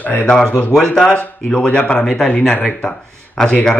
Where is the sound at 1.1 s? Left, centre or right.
Left.